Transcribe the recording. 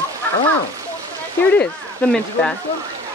Oh. Here it is, the Mint Bath.